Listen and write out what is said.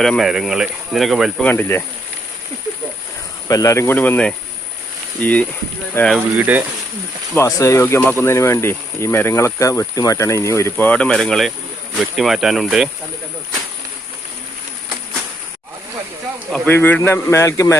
മരങ്ങള് ഇതിനൊക്കെ വലിപ്പം കണ്ടില്ലേ? അപ്പൊ എല്ലാരും കൂടി വന്നേ ഈ വീട് വാസയോഗ്യമാക്കുന്നതിന് വേണ്ടി ഈ മരങ്ങളൊക്കെ വെട്ടിമാറ്റാണ്. ഇനി ഒരുപാട് മരങ്ങള് വെട്ടിമാറ്റാനുണ്ട്. അപ്പൊ ഈ വീടിന്റെ മേൽക്ക്.